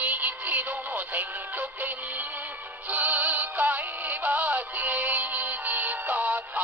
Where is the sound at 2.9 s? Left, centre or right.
Right.